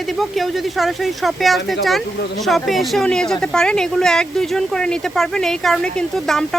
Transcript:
দিব। কেউ যদি সরাসরি শপে আসতে চান, শপে এসেও নিয়ে যেতে পারেন। এগুলো এক দুইজন করে নিতে পারবেন, এই কারণে কিন্তু দামটা।